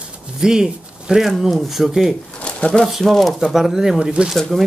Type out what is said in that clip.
Vi preannuncio che la prossima volta parleremo di questo argomento.